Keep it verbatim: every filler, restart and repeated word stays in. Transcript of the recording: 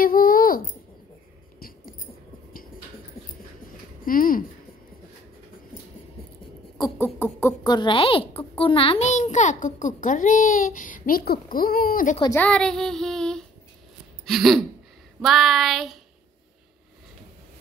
हो। हम्म कुक्कू कुक्कू कर रहा है, कुक्कू नाम है इनका, कुक्कू कर रहे, मैं कुक्कू हूँ। देखो जा रहे हैं। बाय।